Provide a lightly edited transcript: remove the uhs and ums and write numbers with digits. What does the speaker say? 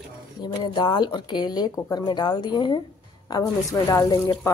ये मैंने दाल और केले कुकर में डाल दिए हैं। अब हम इसमें डाल देंगे।